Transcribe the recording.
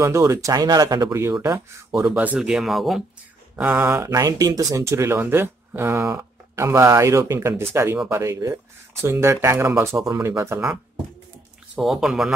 வந்து ஒரு சைனாவில் கண்டுபிடிக்கப்பட்ட ஒரு பசில் கேம் ஆகும். 19th செஞ்சுரியில் வந்து நம்ம ஐரோப்பியன் கண்ட்ரிஸ்க்கு அதிகமாக பரவிக்குது. ஸோ இந்த டேங்க்ரம் பாக்ஸ் ஓப்பன் பண்ணி பார்த்துடலாம். ஸோ ஓப்பன் பண்ணோம்.